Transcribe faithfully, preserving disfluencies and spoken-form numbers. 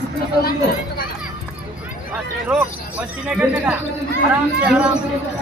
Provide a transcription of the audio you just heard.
बस, ये रोक, मस्ती नहीं करने का, आराम से, आराम से।